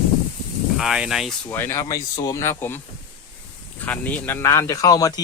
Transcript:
ภายในสวยนะครับ ไม่โทรมนะครับผม คันนี้นานๆจะเข้ามาที